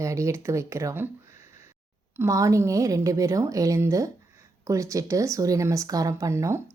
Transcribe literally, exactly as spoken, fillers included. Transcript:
அடி எடுத்து வைக்கிறோம். மார்னிங்கே ரெண்டு பேரும் எழுந்து குளிச்சுட்டு சூரிய நமஸ்காரம் பண்ணோம்.